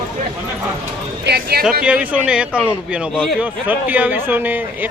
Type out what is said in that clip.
2791 રૂપિયાનો ભાવ થયો, 2700.